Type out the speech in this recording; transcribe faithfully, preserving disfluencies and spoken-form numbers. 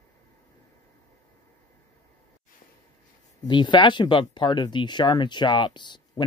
The Fashion Bug part of the Charmin Shops went